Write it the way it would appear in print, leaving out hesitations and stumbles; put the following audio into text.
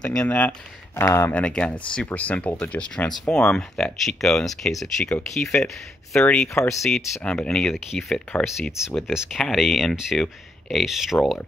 In that. And again, it's super simple to just transform that Chicco, in this case a Chicco KeyFit 30 car seat, but any of the KeyFit car seats with this caddy into a stroller.